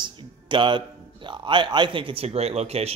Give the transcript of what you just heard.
I think it's a great location.